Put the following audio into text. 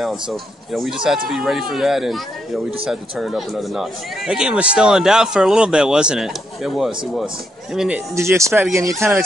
So, you know, we just had to be ready for that, and, you know, we just had to turn it up another notch. That game was still in doubt for a little bit, wasn't it? It was. I mean, did you expect, again, you kind of